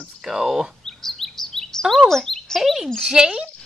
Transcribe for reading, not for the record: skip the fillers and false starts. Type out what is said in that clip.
Let's go. Oh, hey, Jade.